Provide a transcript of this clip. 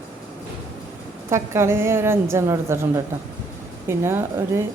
തക്കാളി ഒരു 5 എണ്ണം എടുത്തിട്ടുണ്ട് കേട്ടോ. പിന്നെ ഒരു